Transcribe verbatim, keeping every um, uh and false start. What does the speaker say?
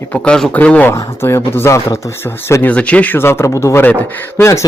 І покажу крило, то я буду завтра, то все. Сьогодні зачищу, завтра буду варити. Ну як.